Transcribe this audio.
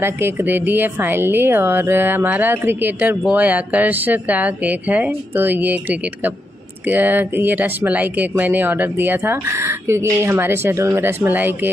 Cake ready है finally, और हमारा क्रिकेटर बॉय आकर्ष का केक है। तो ये क्रिकेट का ये रसमलाई केक मैंने ऑर्डर दिया था, क्योंकि हमारे शहडोल में रसमलाई के।